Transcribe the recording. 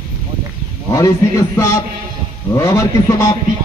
और इसी के साथ ओवर की समाप्ति।